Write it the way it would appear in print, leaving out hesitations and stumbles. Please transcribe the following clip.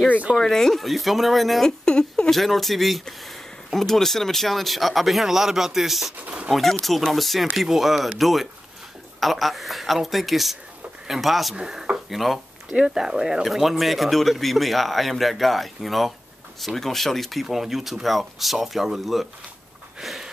You're recording. Are you filming it right now? JNorth TV. I'm doing the cinnamon challenge. I've been hearing a lot about this on YouTube, and I'm seeing people do it. I don't think it's impossible, you know? Do it that way. I don't If one man can do it, it'd be me. I am that guy, you know? So we're gonna show these people on YouTube how soft y'all really look.